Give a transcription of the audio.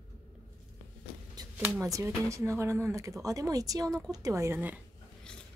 ちょっと今充電しながらなんだけど、あ、でも一応残ってはいるね。